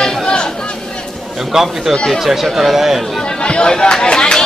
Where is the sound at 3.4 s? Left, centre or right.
Left.